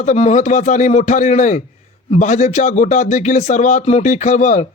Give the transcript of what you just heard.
महत्त्वाचा आणि मोठा निर्णय. भाजपच्या गोटात देखील सर्वात मोठी खळबळ.